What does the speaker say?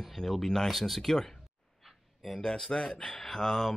And it'll be nice and secure. And that's that.